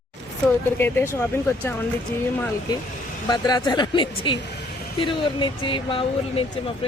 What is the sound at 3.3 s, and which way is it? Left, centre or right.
Speech, centre.